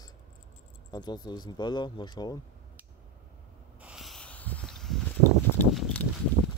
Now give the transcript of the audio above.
Ansonsten ist es ein Böller, mal schauen.